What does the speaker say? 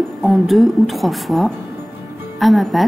en 2 ou 3 fois à ma pâte.